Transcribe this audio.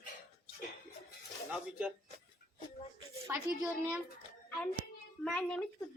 नाव विचार. What is your name? And my name is.